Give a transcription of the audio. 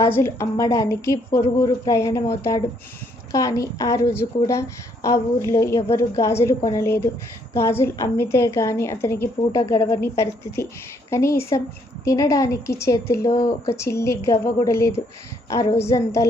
గాజులు అమ్మడానికి పొరుగూరు ప్రయాణం అవుతాడు. కానీ ఆ రోజు కూడా ఆ ఊరిలో ఎవరు గాజులు కొనలేదు. గాజులు అమ్మితే కానీ అతనికి పూట గడవని పరిస్థితి. కనీసం తినడానికి చేతుల్లో ఒక చిల్లి గవ్వ కూడా లేదు. ఆ రోజంతా.